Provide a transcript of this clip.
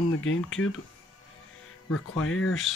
The GameCube requires.